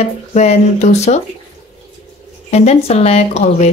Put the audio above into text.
When to show, and then select always.